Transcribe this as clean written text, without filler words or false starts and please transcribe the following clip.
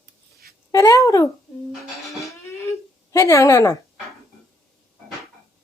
Hvad laver du? เฮ็ดหยังนั่นน่ะ?